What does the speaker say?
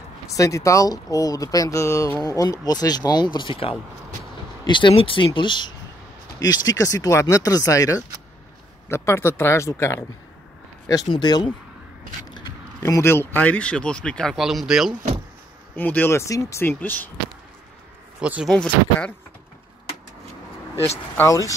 Cento e tal, ou depende de onde vocês vão verificá-lo. Isto é muito simples. Isto fica situado na traseira, da parte de trás do carro. Este modelo é o modelo Auris, eu vou explicar qual é o modelo. O modelo é assim muito simples. Vocês vão verificar. Este Auris.